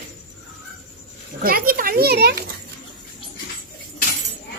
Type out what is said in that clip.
Jackie, தண்ணி எடு.